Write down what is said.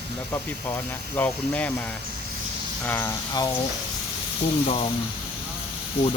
แล้วก็พี่พรนะรอคุณแม่มา เอา กุ้งดอง ปูด